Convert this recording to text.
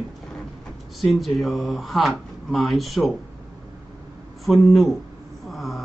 Sin ces yog heart, mind, soul. 憤怒。